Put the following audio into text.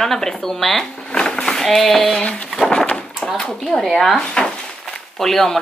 Να βρεθούμε. Άκου τι ωραία. Πολύ όμορφη.